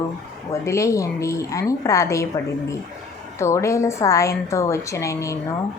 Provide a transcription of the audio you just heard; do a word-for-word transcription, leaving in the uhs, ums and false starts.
వదిలేయండి అని ప్రాధేయపడింది. తోడేలు సాయంతో వచ్చిన నిన్ను.